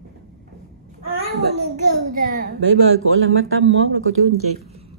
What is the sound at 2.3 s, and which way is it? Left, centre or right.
Speech, right.